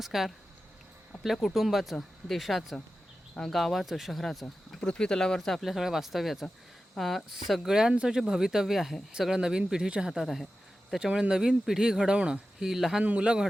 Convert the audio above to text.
नमस्कार. आपल्या कुटुंबाचं, देशाचं, गावाचं, शहराचं, पृथ्वीतलावरचं आपल्या सगळ्या वास्तव्याचं, सगळ्यांचं जे भवितव्य आहे सगळं नवीन पिढीच्या हातात आहे. त्याच्यामुळे नवीन पिढी घडवणं, ही लहान मुलं.